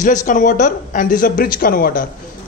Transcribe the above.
Bridgeless converter and this is a bridge converter.